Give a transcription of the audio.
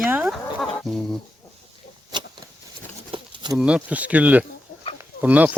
Ya. Bunlar püsküllü. Bunlar.